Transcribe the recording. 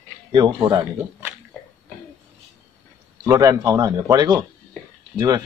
के हो फ्लोरा भनेको? Flora and fauna भनेर पढेको जियोग्राफी।